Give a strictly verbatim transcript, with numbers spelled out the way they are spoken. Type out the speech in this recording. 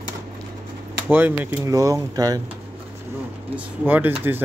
Why making long time? No, this food. What is this?